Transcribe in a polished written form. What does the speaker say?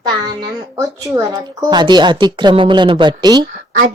స్థానం వచ్చు వరకు అది అతిక్రమములను బట్టి.